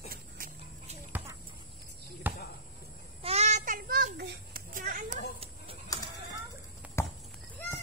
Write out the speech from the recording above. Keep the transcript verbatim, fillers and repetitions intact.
Ah, talbog! Na ano?